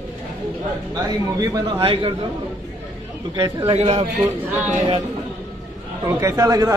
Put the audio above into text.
भाई मूवी बनो, हाय कर दो। तो कैसा लग रहा है आपको? तो कैसा लग रहा?